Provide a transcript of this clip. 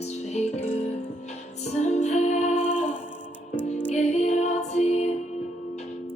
Faker. Somehow gave it all to you.